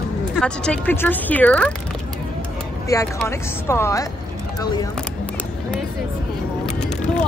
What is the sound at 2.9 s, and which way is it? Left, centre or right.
Speech, centre.